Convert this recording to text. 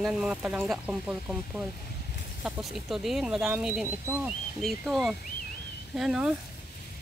Mga palangga, kumpol-kumpol. Tapos ito din, madami din ito. Dito. Ayan oh.